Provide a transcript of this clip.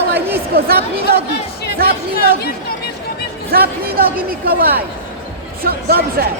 Nisko, zapnij nogi, zapnij nogi. Zapnij nogi, Mikołaj. Dobrze.